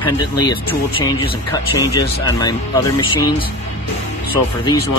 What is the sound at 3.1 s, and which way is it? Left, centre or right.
Speech, left.